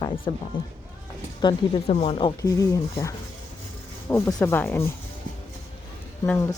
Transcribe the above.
สบาย ตอนที่เพชรสมรออกทีวีหั่นจ้ะ โอ้ บ่สบายอันนี้ นั่งบ่